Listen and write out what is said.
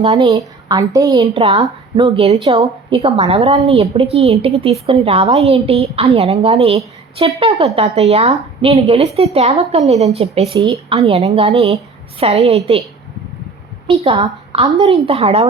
అనగానే, అంటే ఏంట్రా నువ్వు గెలిచావు, ఇక మనవరాల్ని ఎప్పటికీ ఇంటికి తీసుకుని రావా ఏంటి అని అనగానే, చెప్పావు కదా తాతయ్య నేను గెలిస్తే తేవక్కర్లేదని చెప్పేసి అని అనగానే, సరే అయితే ఇక అందరూ ఇంత హడావుడి.